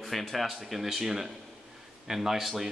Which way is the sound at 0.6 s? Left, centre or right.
Centre.